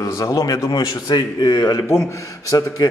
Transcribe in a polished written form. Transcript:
Загалом, я думаю, що цей альбом все-таки.